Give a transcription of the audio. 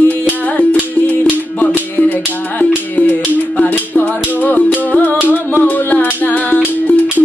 গিয়াছি ভবের ঘাটে, পার করো গো মৌলানা।